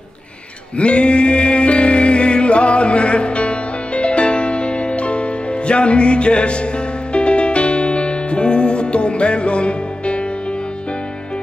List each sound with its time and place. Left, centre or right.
0.7 s music: left